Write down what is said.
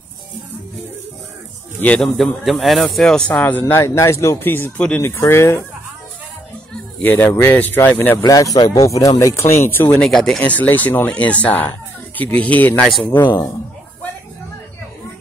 Yeah, them NFL signs are nice little pieces put in the crib. Yeah, that red stripe and that black stripe, both of them, they clean too, and they got the insulation on the inside. Keep your head nice and warm.